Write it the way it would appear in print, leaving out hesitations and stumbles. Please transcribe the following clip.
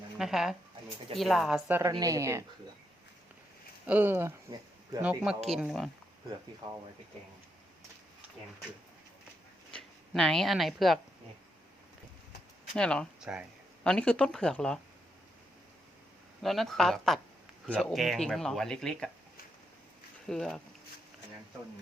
นะคะ อันนี้ก็จะ อีหลาสะระแหน่ อันนี้ก็จะเป็นเผือก เออ เนี่ยเผือก นกมากินก่อน เผือกที่เขาเอาไว้ไปแกง แกงเผือก ไหนอันไหนเผือก นี่ เนี่ยเหรอ ใช่ อ๋อนี่คือต้นเผือกเหรอ แล้วนั่นป้าตัด เผือก ชะอม แกง ทิ้งเหรอ แบบหัวเล็กๆอ่ะ เผือก อันนั้นต้น